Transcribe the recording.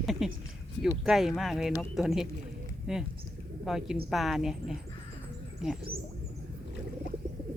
อยู่ใกล้มากเลยนกตัวนี้ เนี่ย ลอยกินปลาเนี่ยเนี่ย เนี่ย